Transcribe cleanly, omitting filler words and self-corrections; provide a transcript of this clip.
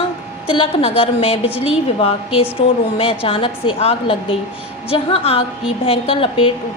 तिलक नगर में बिजली विभाग के स्टोर रूम में अचानक से आग लग गई, जहां आग की भयंकर लपेट।